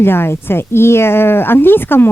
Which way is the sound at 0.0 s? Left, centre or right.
Left.